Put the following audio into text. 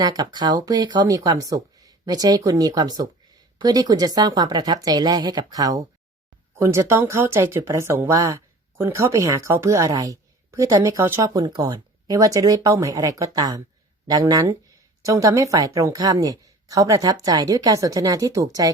กับเขาเพื่อให้เขามีความสุข ไม่ใช่ให้คุณมีความสุข เพื่อที่คุณจะสร้างความประทับใจแรกให้กับเขา คุณจะต้องเข้าใจจุดประสงค์ว่า คุณเข้าไปหาเขาเพื่ออะไร เพื่อทำให้เขาชอบคุณก่อน ไม่ว่าจะด้วยเป้าหมายอะไรก็ตาม ดังนั้นจงทำให้ฝ่ายตรงข้ามเนี่ยเขาประทับใจด้วยการสนทนาที่ถูกใจ